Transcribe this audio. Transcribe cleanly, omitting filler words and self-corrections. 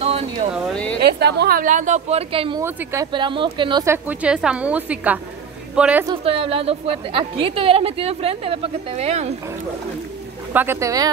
Antonio. Estamos hablando porque hay música, esperamos que no se escuche esa música. Por eso estoy hablando fuerte. Aquí te hubieras metido enfrente, ve, para que te vean. Para que te vean.